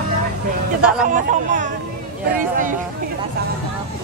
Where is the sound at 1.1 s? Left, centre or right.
Right.